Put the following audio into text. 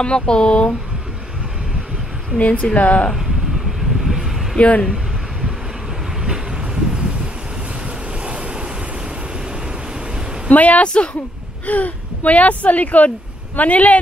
Amo ko. Ano yun sila? Yun. May aso. May aso sa likod. Manilin.